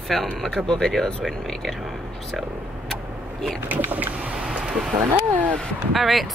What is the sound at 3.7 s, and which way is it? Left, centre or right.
Speech, right.